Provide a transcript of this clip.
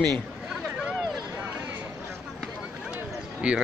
Y.